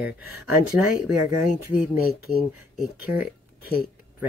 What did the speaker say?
On tonight we are going to be making a carrot cake.